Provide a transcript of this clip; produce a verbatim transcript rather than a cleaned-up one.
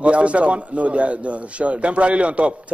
Or still second? No, they are no, sure. Temporarily on top.